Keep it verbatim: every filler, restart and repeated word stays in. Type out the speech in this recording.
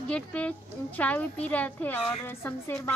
Gate पे चाय भी पी रहे थे और शमशेर।